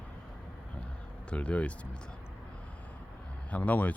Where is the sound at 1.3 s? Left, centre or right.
Centre.